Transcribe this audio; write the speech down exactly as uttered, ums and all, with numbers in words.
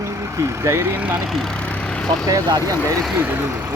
কি ডায়েরি মানে কি সপ্তাহে জারিয়ান ডায়েরি কি?